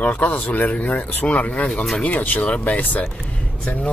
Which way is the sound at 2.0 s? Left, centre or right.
Left.